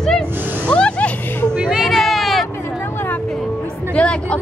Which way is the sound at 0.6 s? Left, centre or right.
Left.